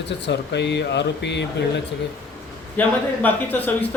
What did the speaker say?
Sir, काही आरोपी मिळण्याचं काही? यामध्ये बाकीचं सविस्तर.